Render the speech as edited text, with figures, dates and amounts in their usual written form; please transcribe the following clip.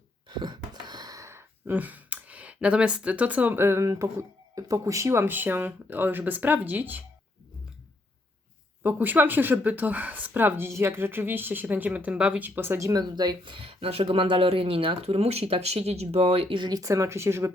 Natomiast to, co pokusiłam się, żeby sprawdzić, pokusiłam się, żeby to sprawdzić, jak rzeczywiście się będziemy tym bawić i posadzimy tutaj naszego Mandalorianina, który musi tak siedzieć, bo jeżeli chcemy oczywiście, żeby